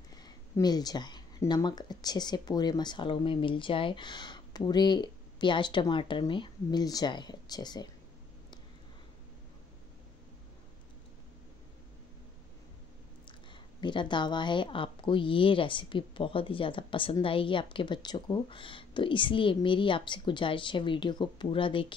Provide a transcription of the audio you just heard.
मिल जाए, नमक अच्छे से पूरे मसालों में मिल जाए, पूरे प्याज टमाटर में मिल जाए अच्छे से। मेरा दावा है आपको ये रेसिपी बहुत ही ज़्यादा पसंद आएगी आपके बच्चों को, तो इसलिए मेरी आपसे गुजारिश है वीडियो को पूरा देखिए।